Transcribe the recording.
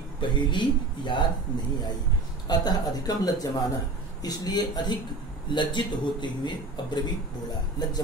पहेली याद नहीं आई। अतः अधिकम लज्जमानः, इसलिए अधिक लज्जित होते हुए अब्रवीत बोला।